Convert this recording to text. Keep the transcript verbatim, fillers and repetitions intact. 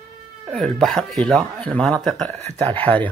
البحر إلى المناطق تاع الحريق.